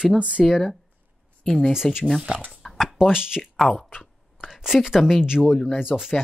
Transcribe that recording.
Financeira e nem sentimental. Aposte alto. Fique também de olho nas ofertas.